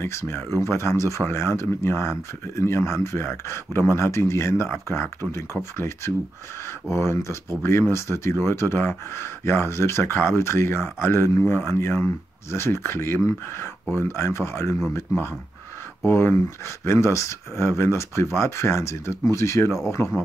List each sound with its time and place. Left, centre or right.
0.6 s speech: left
16.0 s speech: left